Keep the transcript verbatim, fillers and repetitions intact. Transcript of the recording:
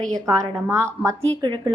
காரணமா மத்திய கிழக்குல.